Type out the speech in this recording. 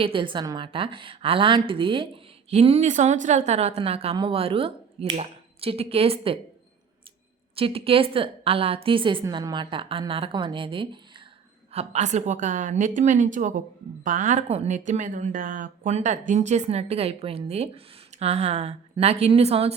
తెలుసు అనమాట. అలాంటిది ఇన్ని సంవత్సరాల తర్వాత నాకు అమ్మవారు ఇలా చిటికేస్తే చిటికేస్తే అలా తీసేసిందనమాట ఆ నరకం అనేది. అసలు ఒక నెత్తి మీద నుంచి ఒక భారకం నెత్తి మీద ఉండ కుండ దించేసినట్టుగా అయిపోయింది. ఆహా! నాకు ఇన్ని సంవత్సరాలు.